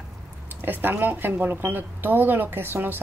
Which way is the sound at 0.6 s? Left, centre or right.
Right.